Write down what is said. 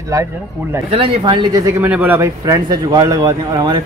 Light है ना, full light. चलें जी फाइनली जैसे कि मैंने बोला भाई फ्रेंड से जुगाड़ लगवाते हैं और हमारे।